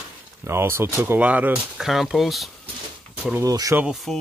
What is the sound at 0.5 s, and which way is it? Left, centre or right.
Speech, right.